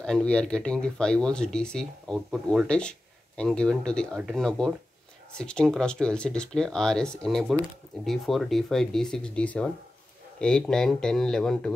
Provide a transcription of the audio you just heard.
And we are getting the 5 volts DC output voltage and given to the Arduino board. 16x2 LC display, RS enabled, D4, D5, D6, D7, 8, 9, 10, 11, 12.